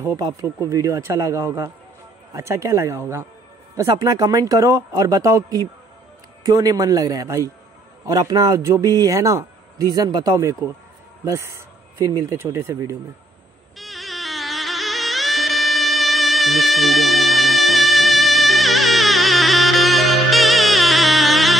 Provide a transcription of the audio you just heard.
Hope आप लोग को वीडियो अच्छा लगा होगा। अच्छा क्या लगा होगा, बस अपना कमेंट करो और बताओ कि क्यों नहीं मन लग रहा है भाई, और अपना जो भी है ना रीज़न बताओ मेरे को। बस फिर मिलते छोटे से वीडियो में, नेक्स्ट वीडियो आने वाला है।